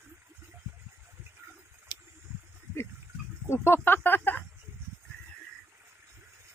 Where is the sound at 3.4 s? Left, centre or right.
Left.